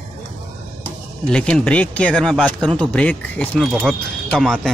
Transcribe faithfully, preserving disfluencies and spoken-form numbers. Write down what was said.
लेकिन ब्रेक की अगर मैं बात करूं तो ब्रेक इसमें बहुत कम आते हैं।